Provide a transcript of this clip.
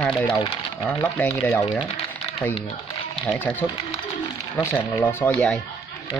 Đời đầu đó, lóc đen như đời đầu vậy đó, thì hãng sản xuất nó sàn lò xo dài.